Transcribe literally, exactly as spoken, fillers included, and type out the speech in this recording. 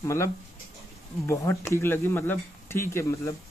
मतलब बहुत ठीक लगी, मतलब ठीक है, मतलब।